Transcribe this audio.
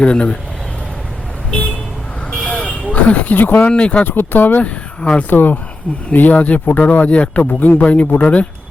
কেড়ে নেবে। কিছু করার নেই, কাজ করতে হবে। আর তো ইয়ে আছে, পোর্টারও আজ একটা বুকিং পাইনি পোর্টারে।